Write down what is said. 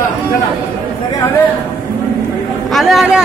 आले आले.